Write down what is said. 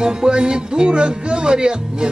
Губа не дура, говорят, не.